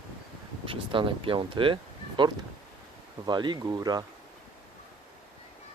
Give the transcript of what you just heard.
Przystanek piąty, Fort Waligóra.